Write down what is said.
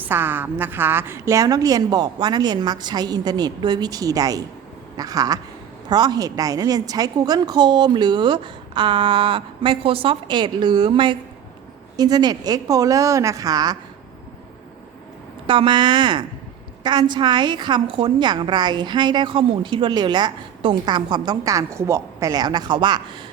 13 นะคะ แล้วนักเรียนบอกว่านักเรียนมักใช้อินเทอร์เน็ตด้วยวิธีใด นะคะ เพราะเหตุใดนักเรียนใช้ Google Chrome หรือMicrosoft Edge หรือ Internet Explorer นะคะ ต่อมา การใช้คำค้นอย่างไรให้ได้ข้อมูลที่รวดเร็วและตรงตามความต้องการครูบอกไปแล้วนะคะว่า